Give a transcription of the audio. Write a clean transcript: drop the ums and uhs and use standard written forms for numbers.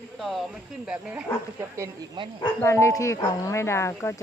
ต่อมันขึ้นแบบนี้แล้วมันจะเป็นอีกไหมเนี่ย บ้านเลขที่ของแม่ดาก็จะ